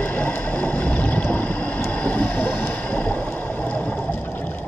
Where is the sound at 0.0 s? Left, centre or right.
Left.